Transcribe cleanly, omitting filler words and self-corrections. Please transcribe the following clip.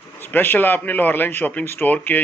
Special आपने Lahore line shopping store के।